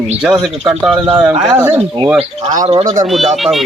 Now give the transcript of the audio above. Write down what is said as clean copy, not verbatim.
જ્યાં છે કે કંટાળીને આવે એમ કહેતા આયા છે ને? હતા. હોવે. હા, રોડો તાર હું જાતા.